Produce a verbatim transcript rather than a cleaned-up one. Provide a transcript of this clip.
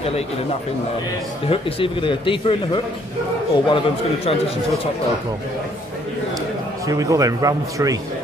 Leaking enough in there. The hook is either going to go deeper in the hook, or one of them's going to transition to a top rope. So here we go then, round three.